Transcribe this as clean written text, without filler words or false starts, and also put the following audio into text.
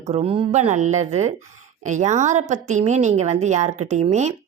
ரொம்ப நல்லது. யாரை பற்றியுமே நீங்கள் வந்து யார்கிட்டேயுமே.